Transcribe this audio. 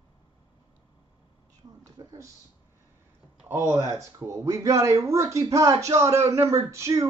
John Tavares. Oh, that's cool. We've got a rookie patch auto number 2.